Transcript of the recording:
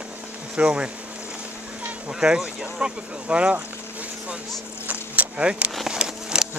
I'm filming. Okay. Proper film. Why not? Hey?